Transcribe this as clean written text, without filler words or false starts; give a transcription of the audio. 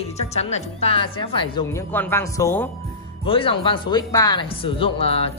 Thì chắc chắn là chúng ta sẽ phải dùng những con vang số. Với dòng vang số X3 này sử dụng.